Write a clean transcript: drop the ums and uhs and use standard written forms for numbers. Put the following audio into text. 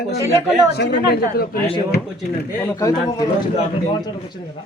తెలియకుండా వచ్చిందని అంటారు. ఆయన ఏమనుకొచ్చిందంటే ఇప్పుడు నాకు తెలియదు కాబట్టి. వచ్చింది కదా.